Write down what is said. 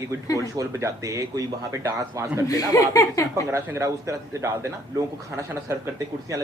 कोई ढोल शोल बजाते, कोई वहां पे डांस वांस करते ना, वहां पे भंगड़ा शंगड़ा उस तरह से डाल देना, लोगों को खाना शाना सर्व करते, कुर्सियां।